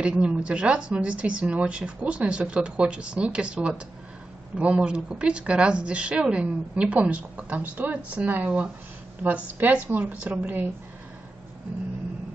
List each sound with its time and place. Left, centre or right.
0.0 s a woman's voice: centre